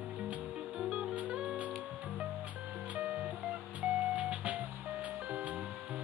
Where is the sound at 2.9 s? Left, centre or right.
Right.